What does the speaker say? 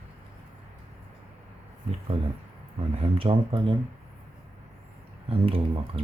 Bir kalem. Yani hem cam kalem hem dolma kalem.